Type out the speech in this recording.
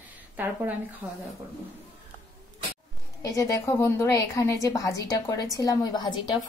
তারপর আমি খাওয়া দাওয়া করবো। এই যে দেখো বন্ধুরা, এখানে যে ভাজিটা করেছিলাম ওই ভাজিটা।